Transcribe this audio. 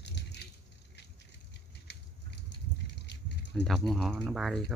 Mình động họ nó bay đi.